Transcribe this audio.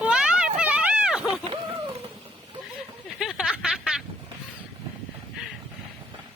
ว้ายไปแล้ว